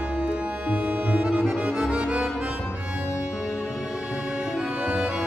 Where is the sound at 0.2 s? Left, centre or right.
Right.